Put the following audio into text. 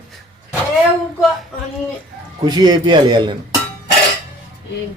ఏ ఊకో అన్ని. ఖుషి చేపియాలి ఇవాళ నేను. ఏం?